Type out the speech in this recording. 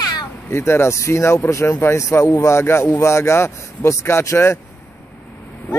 I teraz finał, proszę Państwa, uwaga, uwaga, bo skacze.